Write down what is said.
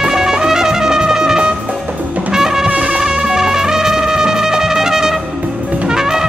(no speech)